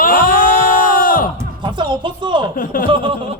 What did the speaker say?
아! 밥상 엎었어.